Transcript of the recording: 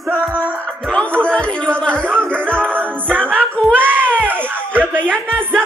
Onfuga binyuma. Sabakuwe. Yego yanaza.